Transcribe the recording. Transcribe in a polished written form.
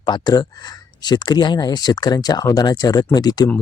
पात्र शेतकरी आहे ना, या शेतकऱ्यांच्या अनुदानाच्या रकमेत इथे.